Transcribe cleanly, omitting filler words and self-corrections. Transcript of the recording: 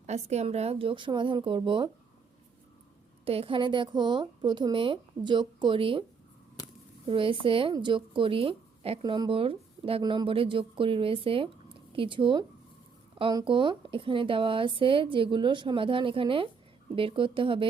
আজকে আমরা যোগ সমাধান করব। তো এখানে দেখো, প্রথমে যোগ করি রয়েছে, যোগ করি 1 নম্বর দাগ নম্বরে যোগ করি রয়েছে। কিছু অঙ্ক এখানে দেওয়া আছে যেগুলোর সমাধান এখানে বের করতে হবে।